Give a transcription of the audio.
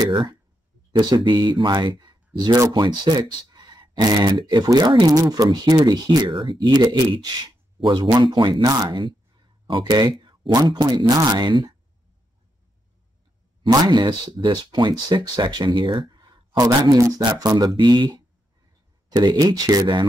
This would be my 0.6, and if we already knew from here to here, E to H was 1.9, okay, 1.9 minus this 0.6 section here, oh, that means that from the B to the H here then